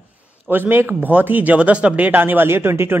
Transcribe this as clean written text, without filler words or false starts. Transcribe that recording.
और इसमें एक बहुत ही ज़बरदस्त अपडेट आने वाली है।